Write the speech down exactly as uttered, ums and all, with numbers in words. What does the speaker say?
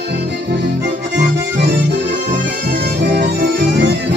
(no speech)